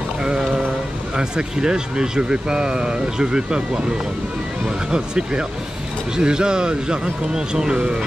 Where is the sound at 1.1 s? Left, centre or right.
Right.